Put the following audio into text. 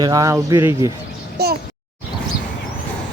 આ ઊભી રહી ગઈ.